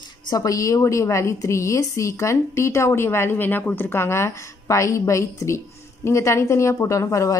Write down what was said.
So அப்போ ஏவுடைய value 3 சீக்கன் டீட்டாவுடைய value என்ன கொடுத்துருக்காங்க? Pi by 3. நீங்கள் தனித்தனியாக போட்டாலும் பரவாயில்ல.